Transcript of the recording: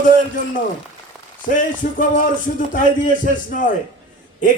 জন্য সেই সুখবর শুধু তাই দিয়ে শেষ নয়।